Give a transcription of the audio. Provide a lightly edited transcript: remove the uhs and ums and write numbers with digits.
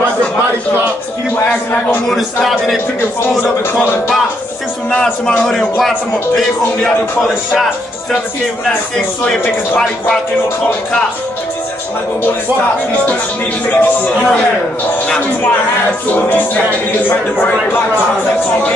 Watch your body drop. People acting like I'm gonna stop, and they picking phones up and calling Bob. 609 to my hood and watch. I'm a big homie, I been calling shots. 17 when I 6, so you make his body rock, ain't no calling cops. Like I'm gonna stop these niggas make shit. Now we want have to these niggas like the right block.